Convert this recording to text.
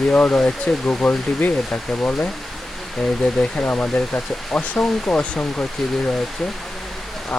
রয়েছে, Google TV এটাকে বলে। এই যে দেখেন, আমাদের কাছে অসংখ্য অসংখ্য টিভি রয়েছে।